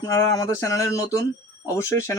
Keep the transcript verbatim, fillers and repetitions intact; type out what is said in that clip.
আপনারা আমাদের চ্যানেলের নতুন, অবশ্যই।